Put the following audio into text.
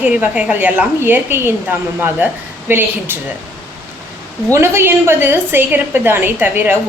வகைகள் எல்லாம் இயற்கையின் தாமமாக விளைகின்றது. உணவு என்பது சேகரிப்புதானே தவிர.